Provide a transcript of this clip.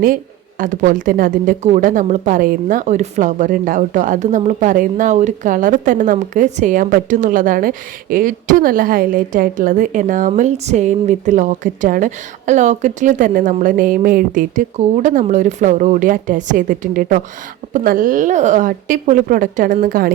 അതുപോലെ തന്നെ അതിന്റെ കൂടെ നമ്മൾ പറയുന്ന ഒരു ഫ്ലവർ ഉണ്ടാവും കേട്ടോ. അത് നമ്മൾ പറയുന്ന ആ ഒരു കളർ തന്നെ നമുക്ക് ചെയ്യാൻ പറ്റും എന്നുള്ളതാണ് ഏറ്റവും നല്ല ഹൈലൈറ്റ് ആയിട്ടുള്ളത്. എനാമൽ ചെയിൻ വിത്ത് ലോക്കറ്റാണ്. ആ ലോക്കറ്റിൽ തന്നെ നമ്മൾ നെയിം എഴുതിയിട്ട് കൂടെ നമ്മളൊരു ഫ്ലവർ കൂടി അറ്റാച്ച് ചെയ്തിട്ടുണ്ട് കേട്ടോ. അപ്പോൾ നല്ല അടിപൊളി പ്രൊഡക്റ്റാണെന്ന്.